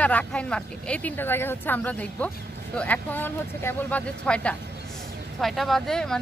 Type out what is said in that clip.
Rakhine market, এই তিনটা জায়গা হচ্ছে আমরা দেখব। তো এখন হচ্ছে কেবল বাজে 6টা বাজে।